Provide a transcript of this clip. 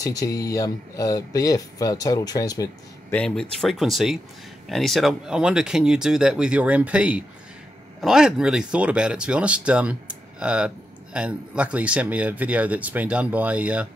TTBF, total transmit bandwidth frequency. And he said, I wonder, can you do that with your MP? And I hadn't really thought about it, to be honest. And luckily he sent me a video that's been done by